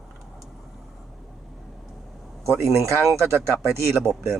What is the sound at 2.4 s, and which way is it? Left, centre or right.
Speech, right.